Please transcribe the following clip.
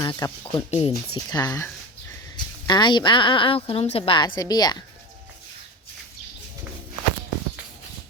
มากับคนอื่นสิคะ หยิบเอา เอา เอา ขนมใส่บาตรใส่เบี้ย.